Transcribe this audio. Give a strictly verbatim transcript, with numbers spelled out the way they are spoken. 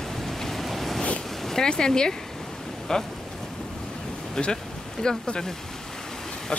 Can I stand here? Huh? Is it? Go, go. Stand here.